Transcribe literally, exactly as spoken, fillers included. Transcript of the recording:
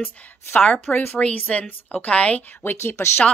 Fireproof reasons, okay? We keep a shop.